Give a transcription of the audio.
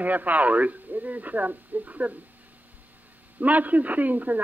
Half hours. It's much you've seen tonight.